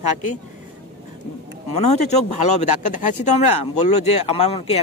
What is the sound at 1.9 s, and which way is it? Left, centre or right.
Speech, left.